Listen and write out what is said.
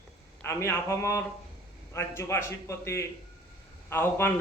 আমি আপামর রাজ্যবাসীর প্রতি আহ্বান।